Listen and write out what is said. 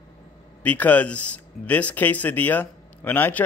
Because this quesadilla, when I try